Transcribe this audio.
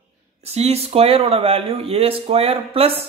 C ஸ்கொயரோட value A square plus.